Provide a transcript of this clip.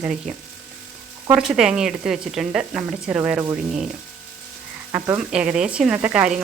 കറിക്കും. കുറച്ച് തേങ്ങ എടുത്ത് വെച്ചിട്ടുണ്ട് നമ്മുടെ ചെറുപയർ പുഴുങ്ങിയതിനും. അപ്പം ഏകദേശം ഇന്നത്തെ കാര്യങ്ങൾ.